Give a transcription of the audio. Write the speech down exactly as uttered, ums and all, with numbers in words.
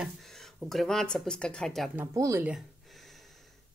Укрываться пусть как хотят, на пол или.